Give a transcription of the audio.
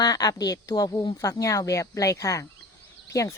มาอัปเดตถั่วพุ่มฝักยาวแบบไร้ค้าง เพียง